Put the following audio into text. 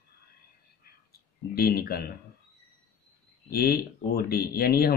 D निकालना है, AOD यानी।